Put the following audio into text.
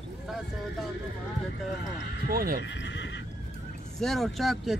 Stai să vă dau numărul de telefon. Spune-l. 07.